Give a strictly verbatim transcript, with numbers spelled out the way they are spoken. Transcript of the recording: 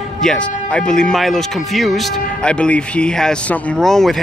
Yes, I believe Milo's confused. I believe he has something wrong with him.